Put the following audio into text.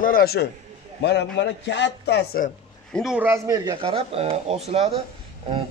Mana shu. Mana bu mana kattasi. Endi u razmerga qarab osiladi.